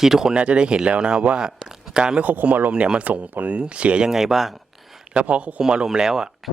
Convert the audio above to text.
ที่ทุกคนน่าจะได้เห็นแล้วนะครับว่าการไม่ควบคุมอารมณ์เนี่ยมันส่งผลเสียยังไงบ้าง แล้วพอควบคุมอารมณ์แล้วอ่ะ